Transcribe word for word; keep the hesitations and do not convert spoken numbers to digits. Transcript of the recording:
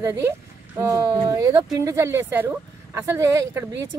అది ఏదో పిండి జల్లేశారు. అసలు ఇక్కడ బ్లీచింగ్.